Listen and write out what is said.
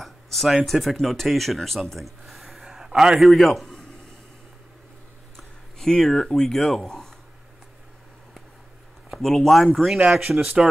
scientific notation or something. All right, here we go. Here we go. Little lime green action to start.